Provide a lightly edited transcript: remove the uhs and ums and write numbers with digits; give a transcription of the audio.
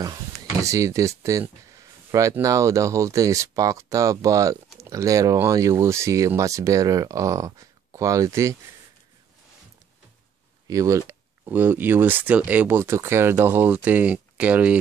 You see this thing? Right now the whole thing is fucked up, but later on you will see a much better quality. You will still able to carry the whole thing, carry.